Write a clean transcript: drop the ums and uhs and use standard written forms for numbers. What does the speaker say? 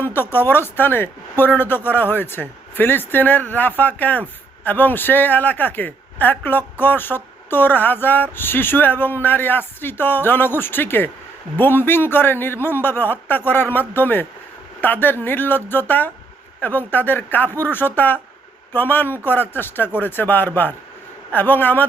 কবরস্থানে পরিণত করা হয়েছে। ফিলিস্তিনের রাফা ক্যাম্প এবং সেই এলাকাকে 1,70,000 শিশু এবং নারী আশ্রিত জনগোষ্ঠীকে বোম্বিং করে নির্মমভাবে হত্যা করার মাধ্যমে তাদের নির্লজ্জতা এবং তাদের কাপুরুষতা প্রমাণ করার চেষ্টা করেছে বারবার। এবং আমাদের।